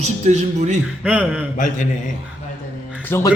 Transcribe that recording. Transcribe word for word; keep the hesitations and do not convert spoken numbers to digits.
구십 대신 분이 말 되네. 말 되네. 그런 걸.